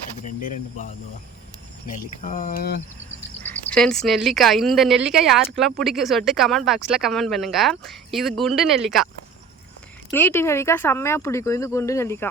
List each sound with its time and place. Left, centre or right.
2.2 s speech: left
3.4 s speech: centre
10.1 s speech: centre